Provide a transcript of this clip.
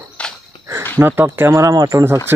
न त क्यामेरामा अटाउन सक्छु।